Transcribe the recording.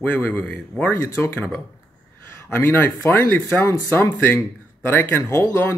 Wait, wait, wait, wait. What are you talking about? I mean, I finally found something that I can hold on.